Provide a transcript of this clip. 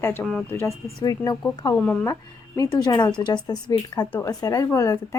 त्याच्यामुळे तू जास्त स्वीट नको खाऊ मम्मा, मी तुझ्या नावचं जास्त स्वीट खातो, असं राज बोलत होता.